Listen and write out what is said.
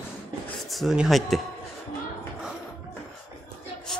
普通に入って。